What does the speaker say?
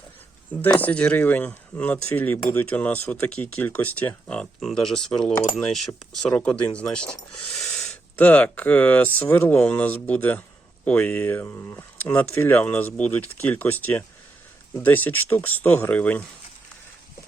10 гривень. Надфілі будуть у нас в такій кількості. А, навіть сверло одне ще 41, значить. Так, сверло у нас буде. Ой, надфіля у нас будуть в кількості 10 штук, 100 гривень.